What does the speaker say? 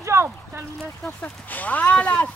Jambe. Voilà.